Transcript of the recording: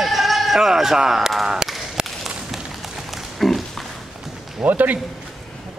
よっしゃ。渡り。